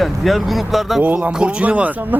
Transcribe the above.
Diğer gruplardan O Lamborghini var. İnsanlar.